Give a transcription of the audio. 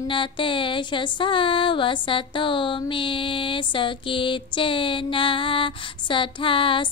นะเตชะสา วะสะโต เม สกิจเจนะ สะทา